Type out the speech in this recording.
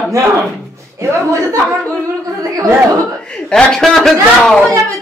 না। এবার বলছে তো আমার গুড়গুড় কোথা থেকে হলো? একসাথে যাও। যাবে।